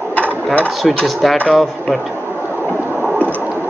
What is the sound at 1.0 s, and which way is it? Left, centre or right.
Speech, centre.